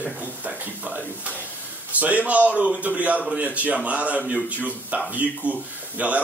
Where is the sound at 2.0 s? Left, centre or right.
Right.